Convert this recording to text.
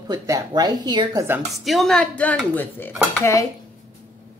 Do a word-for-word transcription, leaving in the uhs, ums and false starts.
Put that right here because I'm still not done with it, okay?